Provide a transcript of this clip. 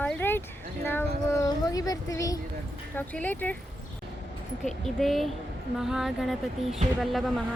All right, ನಾವು ಹೋಗಿ ಬರ್ತೀವಿ. Talk to later. Okay, ಇದೇ ಮಹಾಗಣಪತಿ, ಶ್ರೀ ವಲ್ಲಭ.